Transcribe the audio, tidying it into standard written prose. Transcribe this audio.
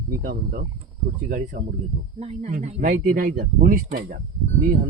मी का म्हणतो, थोडीशी गाडी समोर घेतो. नाही नाही नाही. नाही, ते नाही जात, कोणीच नाही जात. मी.